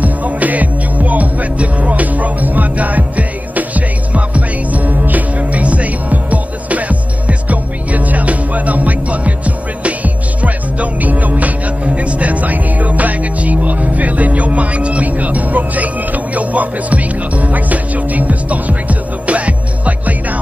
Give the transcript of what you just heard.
I'm heading you off at the crossroads, my dying days shades my face, keeping me safe through all this mess. It's gonna be a challenge, but I'm like fuck it to relieve stress. Don't need no heater, instead I need a bag of cheaper. Feeling your mind's weaker, rotating through your bumping speaker. I set your deepest thoughts straight to the back, like lay down.